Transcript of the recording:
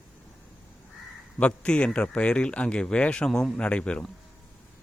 பக்தி என்ற பெயரில் அங்கே வேஷமும் நடைபெறும்.